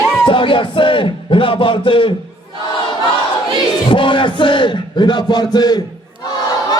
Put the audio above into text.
Tak jak chcę na party. Bo ja chcę na party.